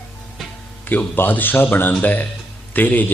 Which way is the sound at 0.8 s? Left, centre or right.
Left.